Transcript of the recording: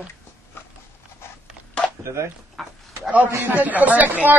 Do they? Oh, because that car.